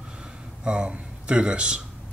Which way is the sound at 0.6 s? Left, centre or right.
Centre.